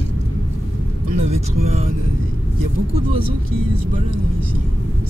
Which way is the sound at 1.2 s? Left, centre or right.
Centre.